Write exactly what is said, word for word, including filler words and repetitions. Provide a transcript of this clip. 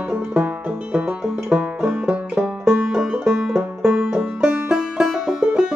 (no speech)